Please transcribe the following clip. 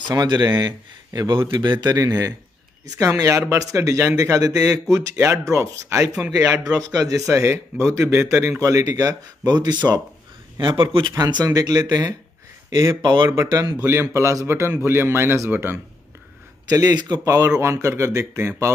समझ रहे हैं, ये बहुत ही बेहतरीन है। इसका हम एयरबड्स का डिज़ाइन दिखा देते हैं। कुछ air drops, iPhone के एयर ड्रॉप्स का जैसा है, बहुत ही बेहतरीन क्वालिटी का, बहुत ही सॉफ्ट। यहाँ पर कुछ फंक्शन देख लेते हैं। ये है power button, volume plus button, volume minus button. चलिए इसको पावर ऑन कर कर देखते हैं। पावर।